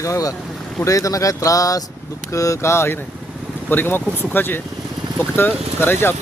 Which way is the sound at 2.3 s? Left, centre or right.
Left.